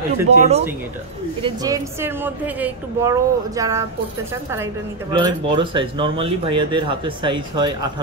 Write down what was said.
একটু বড়, এটা জেন্টস এর মধ্যে যে একটু বড় যারা পড়তে চান তারা এটা নিতে পারবেন। অনেক বড় সাইজ, নরমালি ভাইয়াদের হাতের সাইজ হয় 18।